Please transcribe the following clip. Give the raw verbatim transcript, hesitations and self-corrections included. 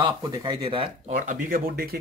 आपको दिखाई दे रहा है। और अभी का बोर्ड देखिए।